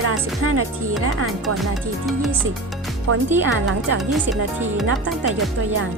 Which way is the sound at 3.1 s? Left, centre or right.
Right.